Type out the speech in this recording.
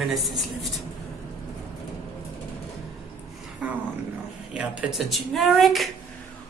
Minutes is left. Oh no. Yep, it's a generic.